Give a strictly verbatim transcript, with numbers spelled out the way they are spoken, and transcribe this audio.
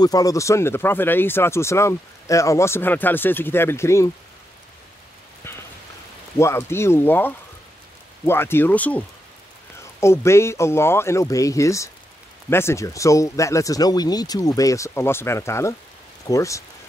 We follow the Sunnah. The Prophet alayhi salatu wasalam, uh, Allah subhanahu wa ta'ala says fi Kitab al-Kareem, Wa ati'u Allah wa ati'u Rasul. Obey Allah and obey His Messenger. So that lets us know we need to obey Allah subhanahu wa ta'ala, of course.